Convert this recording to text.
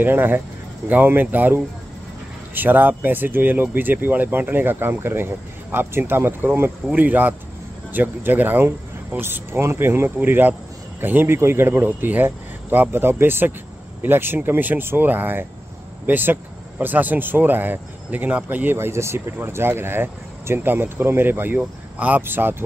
रहना है। गांव में दारू, शराब, पैसे जो ये लोग बीजेपी वाले बांटने का काम कर रहे हैं, आप चिंता मत करो। मैं पूरी रात जग रहा हूँ और फ़ोन पे हूँ मैं पूरी रात। कहीं भी कोई गड़बड़ होती है तो आप बताओ। बेशक इलेक्शन कमीशन सो रहा है, बेशक प्रशासन सो रहा है, लेकिन आपका ये भाई जस्सी पिटवाड़ जाग रहा है। चिंता मत करो मेरे भाइयों, आप साथ हो।